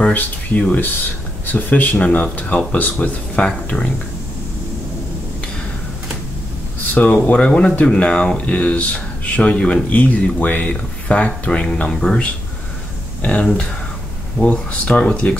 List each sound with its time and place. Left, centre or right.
0.1 s speech: left
6.9 s speech: left
7.3 s speech: left
11.9 s speech: centre
13.2 s speech: left